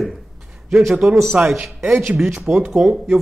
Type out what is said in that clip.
Gente, eu estou no site 8bit.com e eu